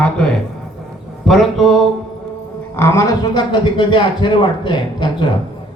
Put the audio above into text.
पाहतोय, परंतु आम्हाला सुद्धा कधी कधी आश्चर्य वाटतंय त्यांचं.